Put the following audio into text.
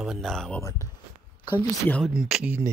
Banna, wa bona. Can't you see how clean?